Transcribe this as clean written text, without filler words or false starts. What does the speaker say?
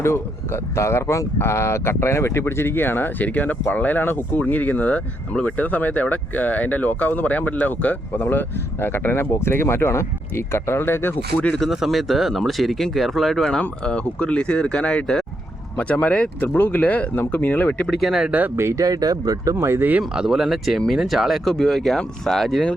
ഒരു തകർപ്പൻ കട്ടറേനെ വെട്ടിപ്പിടിച്ചിരിക്കുകയാണ്. ശരിക്കും അതിന്റെ പള്ളയിലാണ് ഹുക്ക് കുടുങ്ങിയിരിക്കുന്നത്. നമ്മൾ വെട്ടുന്ന സമയത്ത് എവിടെ അതിന്റെ ലോക്കാവെന്ന് പറയാൻ പറ്റില്ല ഹുക്ക്. അപ്പോൾ നമ്മൾ കട്ടറേനെ ബോക്സിലേക്ക് മാറ്റുവാണ്. ഈ കട്ടറുകളുടെയൊക്കെ ഹുക്ക് ഊരി എടുക്കുന്ന സമയത്ത് നമ്മൾ ശരിക്കും കെയർഫുള്ളായിട്ട് വേണം ഹുക്ക് റിലീസ് ചെയ്തെടുക്കാനായിട്ട്. മച്ചന്മാരെ, ത്രിബിൾ ഹുക്കിൽ നമുക്ക് മീനുകളെ വെട്ടിപ്പിടിക്കാനായിട്ട് ബെയ്റ്റായിട്ട് ബ്രെഡും മൈദയും അതുപോലെ തന്നെ ചെമ്മീനും ചാളയൊക്കെ ഉപയോഗിക്കാം. സാഹചര്യങ്ങൾക്ക്.